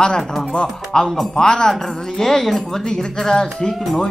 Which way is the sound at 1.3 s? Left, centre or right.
Centre.